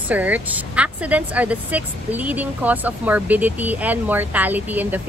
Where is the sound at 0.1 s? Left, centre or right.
Centre.